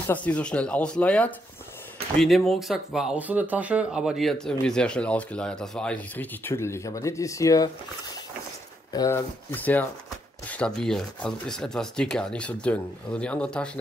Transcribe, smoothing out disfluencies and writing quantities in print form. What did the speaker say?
Dass die so schnell ausleiert. Wie in dem Rucksack war auch so eine Tasche, aber die hat irgendwie sehr schnell ausgeleiert. Das war eigentlich richtig tüdelig. Aber das ist hier ist sehr stabil. Also ist etwas dicker, nicht so dünn. Also die andere Tasche,